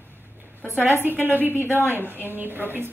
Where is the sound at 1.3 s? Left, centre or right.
Right.